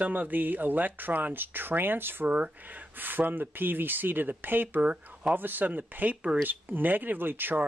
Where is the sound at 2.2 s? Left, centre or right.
Right.